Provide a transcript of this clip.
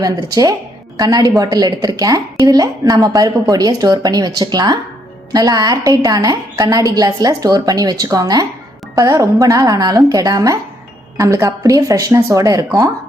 வந்துருச்சு. கண்ணாடி பாட்டில் எடுத்திருக்கேன். இதில் நம்ம பருப்பு பொடியை ஸ்டோர் பண்ணி வச்சுக்கலாம். நல்லா ஏர்டைட்டான கண்ணாடி கிளாஸில் ஸ்டோர் பண்ணி வச்சுக்கோங்க. அப்போ தான் ரொம்ப நாள் ஆனாலும் கெடாமல் நம்மளுக்கு அப்படியே ஃப்ரெஷ்னஸோடு இருக்கும்.